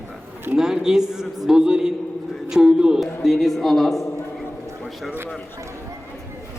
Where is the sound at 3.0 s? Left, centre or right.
Centre.